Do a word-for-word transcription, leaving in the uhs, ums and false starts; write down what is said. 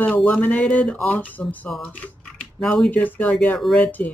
Eliminated. Awesome sauce. Now we just gotta get red team.